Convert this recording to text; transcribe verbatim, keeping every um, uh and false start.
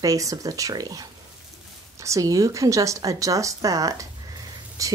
Base of the tree. So you can just adjust that.